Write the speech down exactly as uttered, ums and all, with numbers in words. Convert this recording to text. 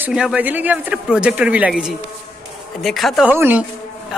ଶୁଣିବାକୁ ପାଇଥିଲି କି ଆ ଭିତରେ ପ୍ରୋଜେକ୍ଟର ବି ଲାଗିଛି, ଦେଖା ତ ହଉନି।